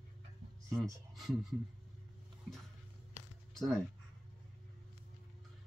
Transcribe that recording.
چنه؟